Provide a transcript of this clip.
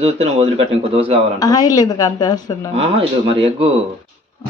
చూస్తే నువ్వు వదిలిపెట్ట, ఇంకో దోశ కావాలంటే. ఆయిల్ ఎందుకు అంత వేస్తున్నావు? ఇది మరి ఎగ్గు.